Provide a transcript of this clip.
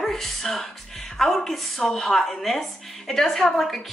Fabric sucks. I would get so hot in this. It does have like a